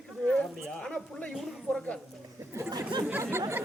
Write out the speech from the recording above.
அப்படியா? ஆனா புள்ள இவனுக்கு பிறக்காது.